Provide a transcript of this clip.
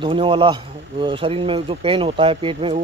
धोने वाला, शरीर में जो पेन होता है पेट में, वो।